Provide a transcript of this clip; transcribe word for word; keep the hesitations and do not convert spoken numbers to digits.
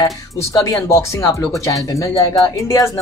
उसका भी अनबॉक्सिंग आप लोग को चैनल पे मिल जाएगा। इंडियाज।